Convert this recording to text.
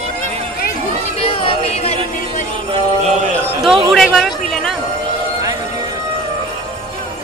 दो घूंट एक बार में पी लेना।